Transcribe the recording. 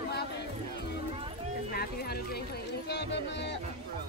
Has Matthew had a drink lately?